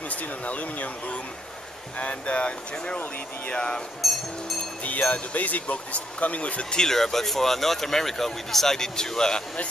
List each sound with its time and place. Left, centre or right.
0.1 s speech: left
4.0 s speech: centre
4.8 s speech: left
6.7 s speech: centre